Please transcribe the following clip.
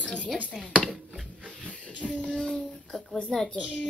Привет. Как вы знаете,